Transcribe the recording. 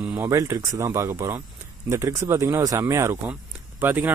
Mobile tricks தான் பார்க்க போகிறோம். இந்த ட்ரிக்ஸ் பார்த்தீங்கன்னா செம்மையாக இருக்கும். பார்த்தீங்கன்னா.